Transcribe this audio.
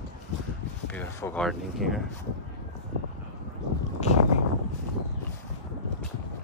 Beautiful gardening here. Okay.